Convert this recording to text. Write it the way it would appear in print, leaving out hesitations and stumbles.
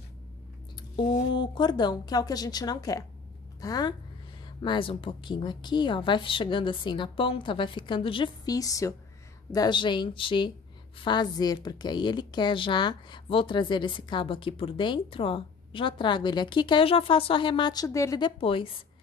o cordão, que é o que a gente não quer, tá? Mais um pouquinho aqui, ó, vai chegando assim na ponta, vai ficando difícil da gente fazer, porque aí ele quer já. Vou trazer esse cabo aqui por dentro, ó, já trago ele aqui, que aí eu já faço o arremate dele depois.